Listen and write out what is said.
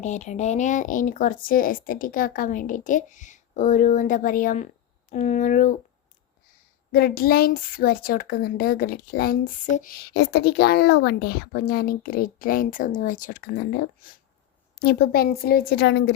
ആയിട്ടുണ്ട്. അതിനെ ഇനി കുറച്ച് എസ്തറ്റിക് ആക്കാൻ വേണ്ടിയിട്ട് ഒരു എന്താ പറയുക, ഒരു ഗ്രിഡ് ലൈൻസ് വരച്ചു കൊടുക്കുന്നുണ്ട്. Grid lines aesthetic ആണല്ലോ പണ്ടേ. അപ്പോൾ ഞാൻ ഗ്രിഡ് ലൈൻസ് ഒന്ന് വരച്ചു കൊടുക്കുന്നുണ്ട്. ഇപ്പോൾ പെൻസിൽ വെച്ചിട്ടാണ്.